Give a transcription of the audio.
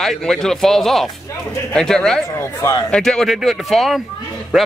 And wait till it falls off. Ain't that right? On fire. Ain't that what they do at the farm? Wrap